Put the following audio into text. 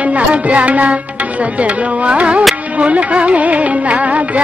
ना जाना सजनवा, भूल हमें ना।